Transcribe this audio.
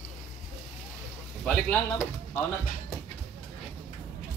Balik lang na. Ako na.